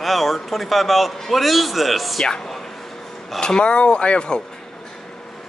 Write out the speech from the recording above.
Hour, 25 miles. What is this? Yeah. Tomorrow I have hope.